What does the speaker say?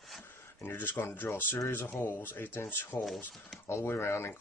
And you're just going to drill a series of holes, 1/8 inch holes, all the way around.